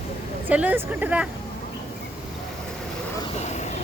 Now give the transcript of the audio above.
Cell చూసుకుంటారా?